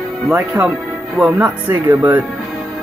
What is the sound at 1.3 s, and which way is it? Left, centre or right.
Speech, right.